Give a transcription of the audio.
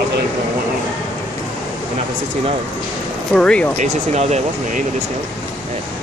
For one arm. And not for $16. For real. Ain't $16 that wasn't there? Ain't no discount.